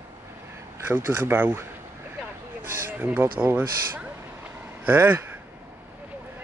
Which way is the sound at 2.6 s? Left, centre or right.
Right.